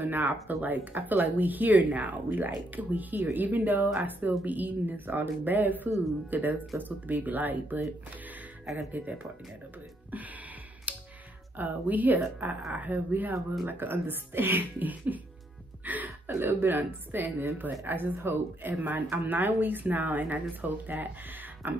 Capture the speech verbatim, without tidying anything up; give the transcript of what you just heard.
Now I feel like I feel like we here now. We like we here, even though I still be eating this all this bad food, cause that's that's what the baby like. But I gotta get that part together. But uh, we here. I, I have we have a, like an understanding, a little bit of understanding. But I just hope at my I'm nine weeks now, and I just hope that I'm